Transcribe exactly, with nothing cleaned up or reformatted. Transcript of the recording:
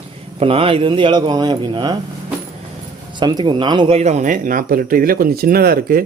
இப்போ நான் இது வந்து எவ்வளோக்கு வாங்கினேன் அப்படின்னா சம்திங் ஒரு நானூறுரூவாய்க்கு தான் வாங்கினேன். நாற்பது லிட்டர். இதில் கொஞ்சம் சின்னதாக இருக்குது.